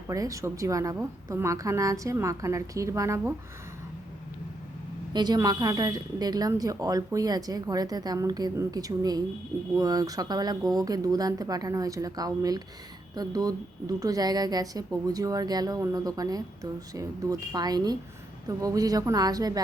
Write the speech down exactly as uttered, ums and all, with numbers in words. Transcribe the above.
তারপরে সবজি বানাবো। তো মাখানা আছে, মাখানার ক্ষীর বানাবো। এই যে মাখানাটা দেখলাম যে অল্পই আছে, ঘরেতে তেমন কিছু নেই। সকালবেলা গোগোকে দুধ আনতে পাঠানো হয়েছিল, কাউ মিল্ক। তো দুধ দুটো জায়গায় গেছে, প্রভুজিও আর গেল অন্য দোকানে, তো সে দুধ পায়নি। তো প্রভুজি যখন আসবে।